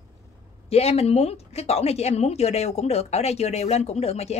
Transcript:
Chị em mình muốn cái cổ này chị em mình muốn chừa đều cũng được, ở đây chừa đều lên cũng được, mà chị em.